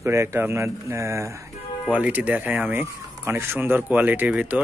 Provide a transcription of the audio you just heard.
করে একটা আপনার কোয়ালিটি দেখাই আমি, অনেক সুন্দর কোয়ালিটির ভিতর।